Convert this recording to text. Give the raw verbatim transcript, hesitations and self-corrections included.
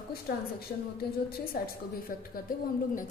कुछ ट्रांजैक्शन होते हैं जो थ्री साइड्स को भी इफेक्ट करते हैं, वो हम लोग नेक्स्ट।